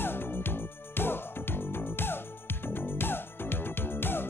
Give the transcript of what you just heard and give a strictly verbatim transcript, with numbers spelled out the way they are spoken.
(no speech)